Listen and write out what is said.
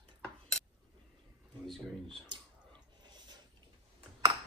These greens.